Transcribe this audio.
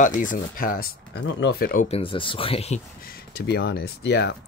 Got these in the past. I don't know if it opens this way, to be honest. Yeah.